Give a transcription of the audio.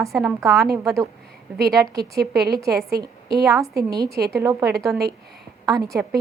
నాశనం కానివ్వదు. విరాట్కిచ్చి పెళ్లి చేసి ఈ ఆస్తి నీ చేతిలో పెడుతుంది అని చెప్పి.